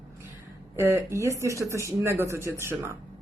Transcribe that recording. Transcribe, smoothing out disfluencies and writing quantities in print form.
I jest jeszcze coś innego, co cię trzyma.